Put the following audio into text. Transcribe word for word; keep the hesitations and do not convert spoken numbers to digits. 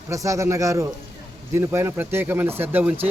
ప్రసాద్ అన్న గారు దీనిపైన ప్రత్యేకమైన శ్రద్ధ ఉంచి.